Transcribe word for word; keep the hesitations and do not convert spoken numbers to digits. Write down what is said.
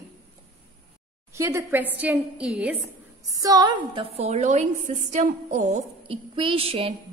Here the question is, solve the following system of equation.